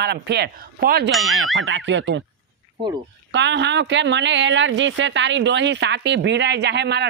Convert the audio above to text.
મારા ફેર ફોડ જો અહીંયા ફટાકીયો તું. ફોડું. કહું હા કે મને એલર્જી છે, તારી ડોહી સાતી ભીડાઈ જાહે મારા.